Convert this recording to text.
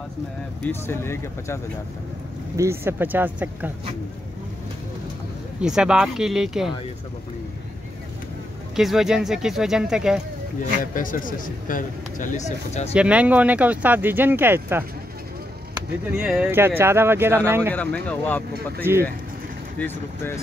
में है 20 से लेके 50,000 तक। 20 से 50 तक का। ये सब आपके लेके हैं? हाँ, ये सब अपनी। किस वजन से किस वजन तक है? ये है 65 से 70, 40 से 50। ये महंगा होने का उस्ताद रीजन क्या है इतना? रीजन ये है क्या चारा वगैरह महंगा हुआ, आपको पता ही है। 30 रुपये।